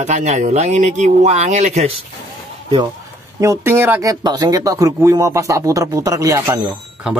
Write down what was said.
Makanya yo lah ngene iki wangel, guys. Yo nyuting ra ketok, sing ketok gur kuwi mau pas tak puter-puter kelihatan yo. Gambar.